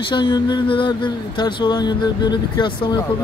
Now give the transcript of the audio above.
Yönleri nelerdir, ters olan yönleri böyle bir kıyaslama yapabilir.